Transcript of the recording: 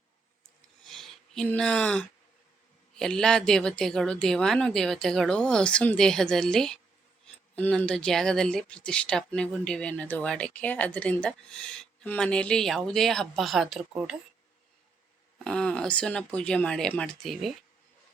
ಇನ್ನು ಎಲ್ಲ ದೇವತೆಗಳು, ದೇವಾನುದೇವತೆಗಳು ಹಸುವಿನ ದೇಹದಲ್ಲಿ ಒಂದೊಂದು ಜಾಗದಲ್ಲಿ ಪ್ರತಿಷ್ಠಾಪನೆಗೊಂಡಿವೆ ಅನ್ನೋದು ವಾಡಿಕೆ. ಅದರಿಂದ ನಮ್ಮ ಮನೆಯಲ್ಲಿ ಯಾವುದೇ ಹಬ್ಬ ಆದರೂ ಕೂಡ ಹಸುವಿನ ಪೂಜೆ ಮಾಡೇ ಮಾಡ್ತೀವಿ.